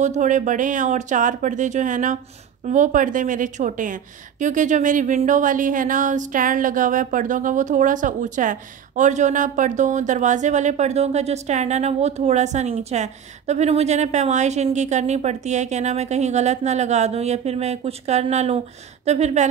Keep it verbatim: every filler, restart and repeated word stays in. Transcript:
थोड़े बड़े हैं और चार पर्दे जो है ना वो पर्दे मेरे छोटे हैं, क्योंकि जो मेरी विंडो वाली है ना स्टैंड लगा हुआ है पर्दों का वो थोड़ा सा ऊंचा है, और जो ना पर्दों दरवाज़े वाले पर्दों का जो स्टैंड है ना वो थोड़ा सा नीचा है। तो फिर मुझे ना पैमाइश इनकी करनी पड़ती है कि ना मैं कहीं गलत ना लगा दूँ या फिर मैं कुछ कर ना लूँ। तो फिर पहले।